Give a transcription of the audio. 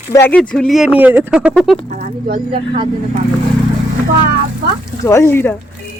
ব্যাগে ঝুলিয়ে নিয়ে যেতাম। আর আমি জলজিরা খাওয়ার জন্য পাগল। বাবা, জলজিরা।